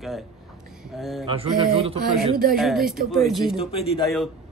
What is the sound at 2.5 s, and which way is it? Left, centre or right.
A man's voice, centre.